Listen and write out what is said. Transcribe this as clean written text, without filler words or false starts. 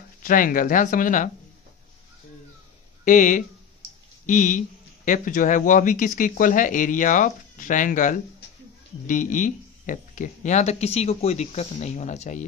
Triangle, ध्यान समझना, AEF जो है वह भी किसके इक्वल है, area of triangle DEF के। यहाँ तक किसी को कोई दिक्कत नहीं होना चाहिए।